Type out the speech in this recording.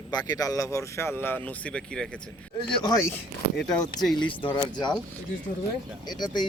বাকিটা আল্লাহ ভরসা, আল্লাহ নসিবে কি রেখেছে। এই যে ভাই, এটা হচ্ছে ইলিশ ধরার জাল। ইলিশ ধরবে। এটাতে।